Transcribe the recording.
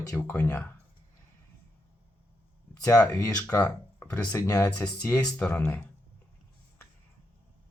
Коня. Ця вішка присоединяється з цієї сторони.